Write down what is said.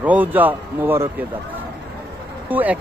রওজা মোবারকে যাচ্ছি।